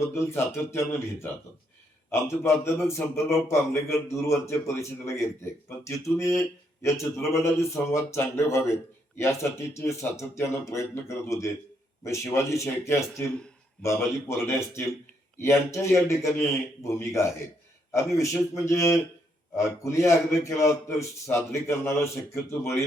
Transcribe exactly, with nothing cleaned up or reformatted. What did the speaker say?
बद्दल सातत्यानं लिहित राहतात. आमचे प्राध्यापक संपतराव पांगरेकर दूरवरच्या परिषदेला गेलते, पण तिथूनही या चित्रपटाचे संवाद चांगले व्हावेत यासाठी ते सातत्यानं प्रयत्न करत होते. मग शिवाजी शेळके असतील, बाबाजी कोरडे असतील, यांच्या या ठिकाणी भूमिका आहे. आणि विशेष म्हणजे अ, कुणी आग्रह केला तर सादरीकरणाला शक्यतो बळी.